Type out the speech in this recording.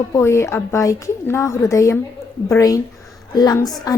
పోయే అబ్బాయికి నా హృదయం, బ్రెయిన్, లంగ్స్.